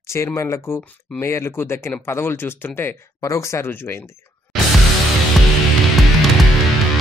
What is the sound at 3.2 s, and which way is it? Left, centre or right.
Speech, left.